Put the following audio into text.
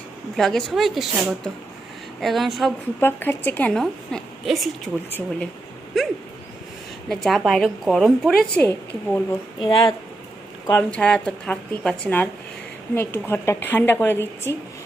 ব্লগে সবাইকে স্বাগত। এখন সব ঘুরপাক খাচ্ছে কেন? না এসি চলছে বলে। না যা বাইরে গরম পড়েছে কি বলবো, এরা গরম ছাড়া তো থাকতেই পারছে না। আর আমি একটু ঘরটা ঠান্ডা করে দিচ্ছি।